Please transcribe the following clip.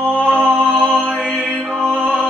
Aina.